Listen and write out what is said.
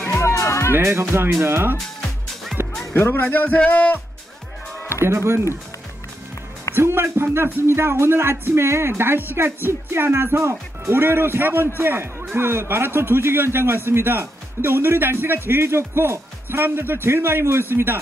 네, 감사합니다. 여러분 안녕하세요. 여러분 정말 반갑습니다. 오늘 아침에 날씨가 춥지 않아서 올해로 세 번째 그 마라톤 조직위원장 왔습니다. 근데 오늘이 날씨가 제일 좋고 사람들도 제일 많이 모였습니다.